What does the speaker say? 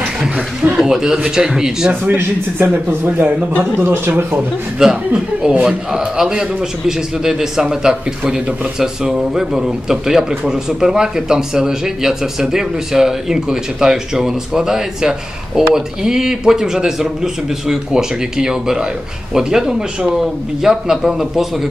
От, і зазвичай більше. Я своїй жінці це не дозволяю, набагато дорожче виходить. Да. От. Але я думаю, що більшість людей десь саме так підходять до процесу вибору. Тобто я приходжу в супермаркет, там все лежить, я це все дивлюся, інколи читаю, що воно складається. От, і потім вже десь зроблю собі свій кошик, який я обираю. От я думаю, що я б, напевно, послуги.